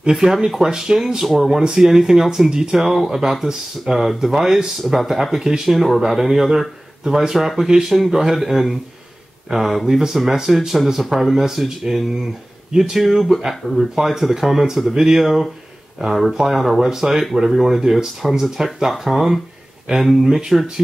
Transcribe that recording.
If you have any questions or want to see anything else in detail about this device, about the application, or about any other device or application, go ahead and leave us a message, send us a private message in YouTube, reply to the comments of the video, reply on our website, whatever you want to do. It's tonsoftech.com. And make sure to